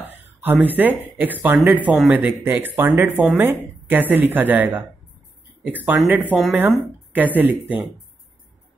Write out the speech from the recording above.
हम इसे expanded form में देखते हैं। एक्सपांडेड फॉर्म में कैसे लिखा जाएगा, एक्सपांडेड फॉर्म में हम कैसे लिखते हैं।